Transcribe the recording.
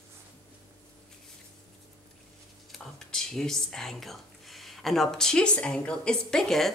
Obtuse angle. An obtuse angle is bigger